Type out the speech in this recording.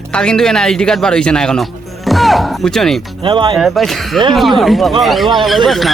তার কিন্তু NID card বার হইছে না এখনো, বুঝছো নি? হ্যাঁ ভাই। হ্যাঁ ভাই।